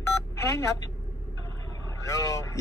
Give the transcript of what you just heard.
Hang up. Hello.